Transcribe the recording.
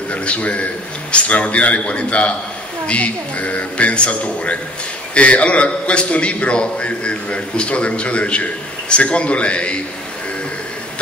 Delle sue straordinarie qualità di pensatore. E allora questo libro, Il custode del Museo delle Cere, secondo lei,